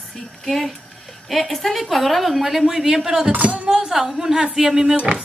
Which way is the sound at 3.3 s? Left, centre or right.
Right.